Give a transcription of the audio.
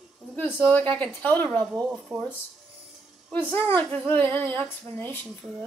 It's good, so like I can tell the rebel, of course. But it's not like there's really any explanation for this.